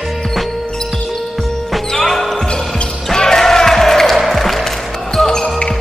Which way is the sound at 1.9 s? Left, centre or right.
Centre.